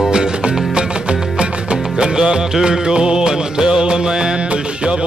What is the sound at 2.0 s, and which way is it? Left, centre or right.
Music, right.